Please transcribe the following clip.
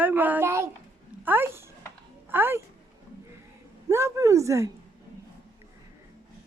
Bay bay. Ay. Ay. Ne yapıyorsun sen?